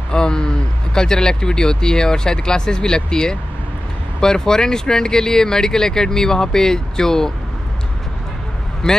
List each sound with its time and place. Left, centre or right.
0.1 s speech: centre
8.8 s speech: centre